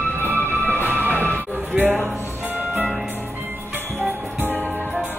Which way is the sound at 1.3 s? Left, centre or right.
Right.